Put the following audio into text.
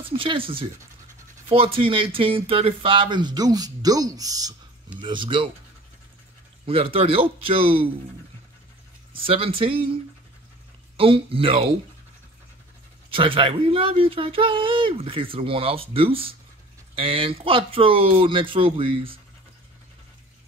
Some chances here. 14, 18, 35, and deuce, deuce. Let's go. We got a 30, ocho, 17. Oh, no. Trey, Trey, we love you, Trey, Trey. With the case of the one-offs, deuce. And quattro. Next row, please.